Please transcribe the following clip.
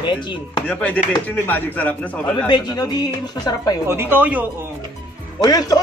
Betchin. Hindi na pwede betchin, may magic sarap na. Sobrang lasa Ano betchin? O di mas masarap pa yun. O, di toyo, oh. O yun to!